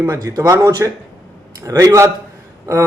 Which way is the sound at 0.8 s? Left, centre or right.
Right.